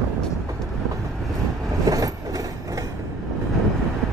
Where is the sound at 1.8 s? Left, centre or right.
Right.